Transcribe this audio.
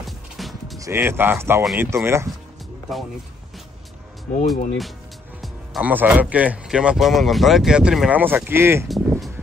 Sí, está bonito, mira. Está bonito. Muy bonito. Vamos a ver qué más podemos encontrar, que ya terminamos aquí.